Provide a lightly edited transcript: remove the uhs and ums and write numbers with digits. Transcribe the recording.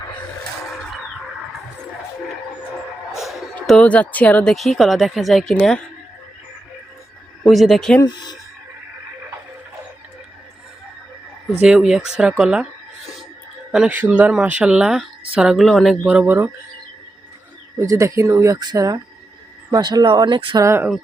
তো যাচ্ছি আরো দেখি কলা দেখা যায় কিনা। ওই যে দেখেন যে ওই এক ছড়া কলা, অনেক সুন্দর মাশাল্লাহ, ছড়াগুলো অনেক বড় বড়। ওই যে দেখেন ওই এক ছড়া, মাশাল্লাহ অনেক ছড়া।